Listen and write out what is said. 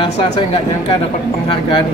Saya nggak nyangka dapat penghargaan.